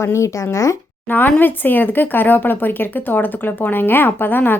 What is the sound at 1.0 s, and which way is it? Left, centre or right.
A woman's voice, left.